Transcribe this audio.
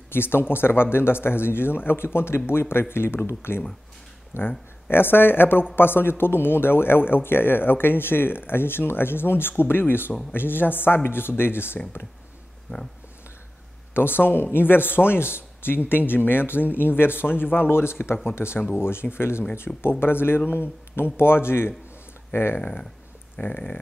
Que estão conservados dentro das terras indígenas é o que contribui para o equilíbrio do clima, né? Essa é a preocupação de todo mundo, é o que a gente não descobriu isso, a gente já sabe disso desde sempre, né? Então são inversões de entendimentos, inversões de valores que está acontecendo hoje, infelizmente. O povo brasileiro não pode